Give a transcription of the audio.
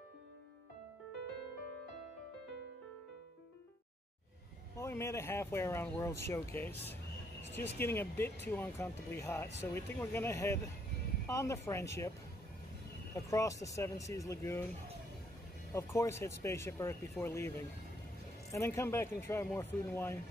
Well, we made it halfway around World Showcase. It's just getting a bit too uncomfortably hot, so we think we're gonna head on the Friendship across the Seven Seas Lagoon. Of course, hit Spaceship Earth before leaving, and then come back and try more food and wine.